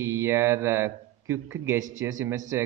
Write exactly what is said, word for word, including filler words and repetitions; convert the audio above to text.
Here uh, quick gestures. You must uh,